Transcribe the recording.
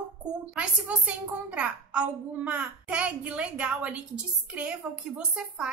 Oculta. Mas se você encontrar alguma tag legal ali que descreva o que você faz,